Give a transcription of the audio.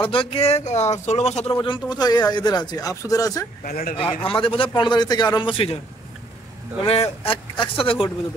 12 থেকে 16 বা 17 পর্যন্ত বোধহয় এদের আছে, আপসুদের আছে। আর আমাদের বোধহয় 15 তারিখ থেকে আরম্ভ সিজন, মানে একসাথে ঘটবে দুটো।